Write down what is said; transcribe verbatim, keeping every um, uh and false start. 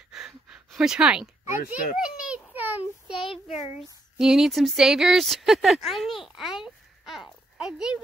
We're trying. I think we need some saviors. You need some saviors? I need, I, I, I think.